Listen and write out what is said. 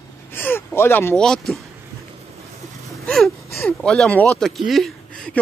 Olha a moto. Olha a moto aqui.